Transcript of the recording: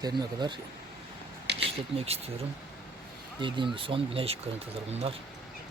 Kadar işletmek istiyorum. Dediğim gibi son güneş kırıntıları bunlar.